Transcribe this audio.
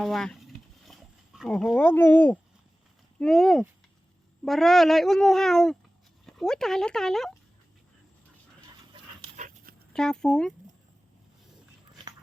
ว่ะ โอ้โห งู งู เบอเร่อเลยอุ้ยงูเห่า อุ้ยตายแล้วตายแล้ว จ่าฝูง